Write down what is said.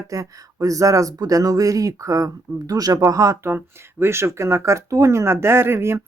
Ось зараз буде Новий рік, дуже багато вишивки на картоні, на дереві.